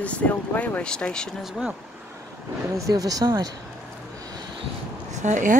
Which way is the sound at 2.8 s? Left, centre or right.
Right.